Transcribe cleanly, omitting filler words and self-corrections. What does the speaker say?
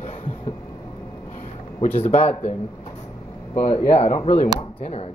Which is a bad thing. But yeah, I don't really want dinner.